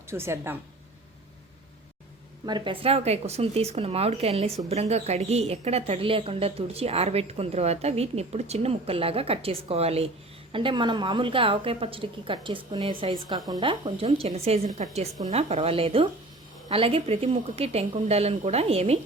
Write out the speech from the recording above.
చూసేద్దాం. మరి పెసరావకాయ కోసం తీసుకున్న మామిడికాయల్ని శుభ్రంగా కడిగి ఎక్కడ తడి లేకుండా తుడిచి ఆరబెట్టుకున్న తర్వాత వీటిని ఇప్పుడు చిన్న ముక్కల్లాగా కట్ చేసుకోవాలి. అంటే మనం మామూలుగా ఆవకాయ పచ్చడికి కట్ చేసుకునే సైజు కాకుండా కొంచెం చిన్న సైజుని కట్ చేసుకున్నా పర్వాలేదు. అలాగే ప్రతి ముక్కకి టెంకు ఉండాలని కూడా ఏమీ